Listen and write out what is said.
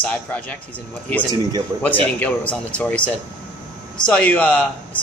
Side Project. He's in What's Eating Gilbert. What's Eating Gilbert was on the tour. He said, "Saw you.